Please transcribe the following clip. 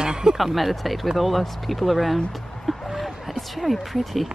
I can't meditate with all those people around. It's very pretty.